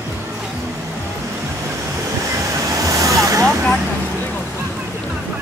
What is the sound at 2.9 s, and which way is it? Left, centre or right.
Vehicle, right.